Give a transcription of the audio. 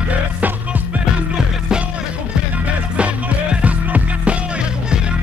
Los ojos, verás lo que soy. Mírame los ojos, verás lo que soy.